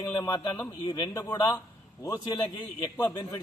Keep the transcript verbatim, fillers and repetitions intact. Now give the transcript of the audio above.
మాట్లాడినాం. ఈ రెండు కూడా ఓసీలకి ఎక్కువ బెనిఫిట్.